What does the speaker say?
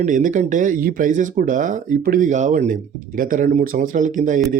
ఎందుకంటే ఈ ప్రైజెస్ కూడా ఇప్పటివి కావండి. గత 2-3 సంవత్సరాల కింద ఏది.